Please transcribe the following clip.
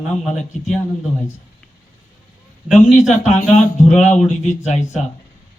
मला किती आनंद व्हायचा. डमणीचा टांगा धुरळा उडवीत जायचा.